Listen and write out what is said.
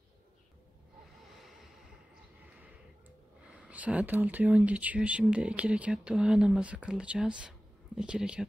Saat 6'yı 10 geçiyor. Şimdi 2 rekat duha namazı kılacağız. 2 rekat.